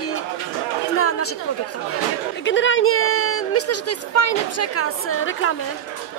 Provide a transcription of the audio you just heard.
Na naszych produktach. Generalnie myślę, że to jest fajny przekaz reklamy.